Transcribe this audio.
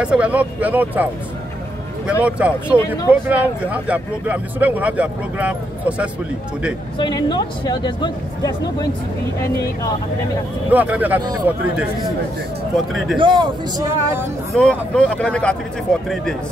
I said we are not out. We are not out. So the program will have their program. The students will have their program successfully today. So in a nutshell, there's not going to be any academic activity. No academic activity for 3 days. For 3 days. No official. No academic activity for 3 days.